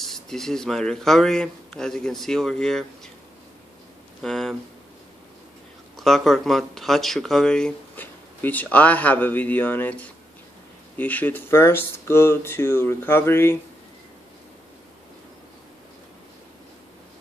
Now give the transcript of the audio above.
This is my recovery, as you can see over here. ClockworkMod Touch Recovery, which I have a video on it. You should first go to recovery.